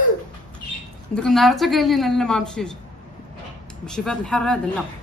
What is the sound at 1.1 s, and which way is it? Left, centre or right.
A woman's voice, centre.